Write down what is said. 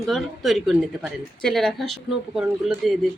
তৈরি করে নিতে পারেন। চেলে রাখা শুকনো উপকরণগুলো দিয়ে দিচ্ছি।